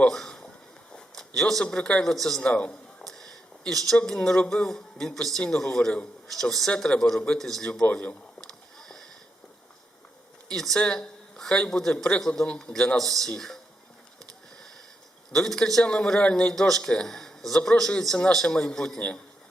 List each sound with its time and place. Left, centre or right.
0.1 s a man's voice: centre
2.0 s speech: centre
2.4 s speech: centre
3.1 s a sound: centre
3.9 s a man's voice: centre
7.7 s speech: centre
8.4 s rowboat: centre
10.5 s a man's voice: centre
15.3 s a man's voice: centre